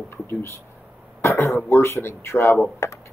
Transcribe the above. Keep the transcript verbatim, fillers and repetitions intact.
Produce worsening travel.